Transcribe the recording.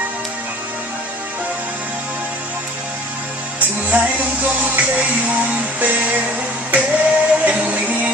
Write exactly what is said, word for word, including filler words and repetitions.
Tonight I'm gonna lay you on the bed, and we